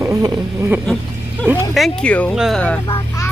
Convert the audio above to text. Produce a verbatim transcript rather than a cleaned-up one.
Thank you. Uh.